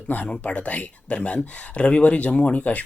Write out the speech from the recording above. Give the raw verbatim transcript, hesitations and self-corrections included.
हाणून पाडत आहे. दरम्यान, रविवारी जम्मू आणि काश्मीर.